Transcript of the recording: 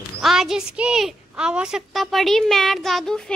आज इसकी आवश्यकता पड़ी, मैं और दादू।